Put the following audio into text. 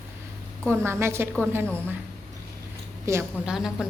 ก้นมาแม่เช็ดก้นให้หนูมา เปียกหมดแล้วนะคน